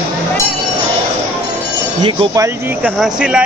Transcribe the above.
ये गोपाल जी कहाँ से लाए?